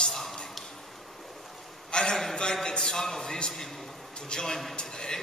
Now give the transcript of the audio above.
Astounding. I have invited some of these people to join me today.